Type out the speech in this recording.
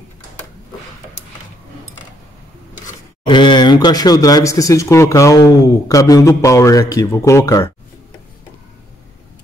Eu encaixei o drive e esqueci de colocar o cabinho do power aqui, vou colocar.